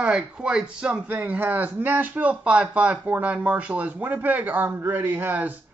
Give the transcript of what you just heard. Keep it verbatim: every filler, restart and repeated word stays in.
All right, Quite Something has Nashville, five five four nine Marshall has Winnipeg, Armed Ready has